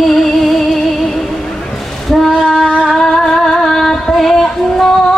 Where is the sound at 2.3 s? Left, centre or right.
Centre.